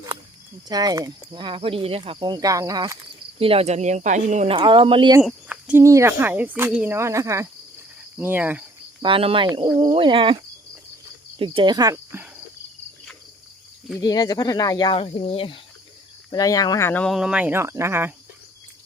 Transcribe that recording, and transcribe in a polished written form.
ใช่นะคะ พอดีเลยค่ะ โครงการนะคะ ที่เราจะเลี้ยงปลาที่นู่นนะเอาเรามาเลี้ยงที่นี่ละค่ะ FC เนาะนะคะ เนี่ยปลาหน่อไม้โอ้ยนะ ถึกใจคัก ดีๆน่าจะพัฒนายาวทีนี้ เวลายางมาหาน้ำมองหน่อไม้เนาะนะคะ